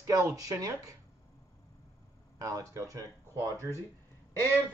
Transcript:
Galchenyuk. Alex Galchenyuk quad jersey. And